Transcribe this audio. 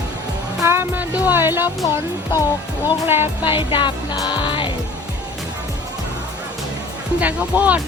พามาด้วยแล้วฝนตกโรงแรมไฟดับเลย แต่ข้าวโพด